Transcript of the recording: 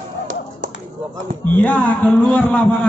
Ya, keluar lapangan.